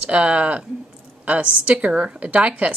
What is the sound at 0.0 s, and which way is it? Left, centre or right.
A woman's voice, right.